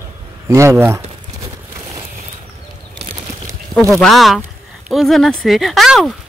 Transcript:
নিয়ে বা। ও বাবা, ওজন আছে। আও।